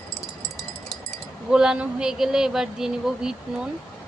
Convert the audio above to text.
গোলানো হয়ে গেলে এবার দিয়ে নিব বিট নুন।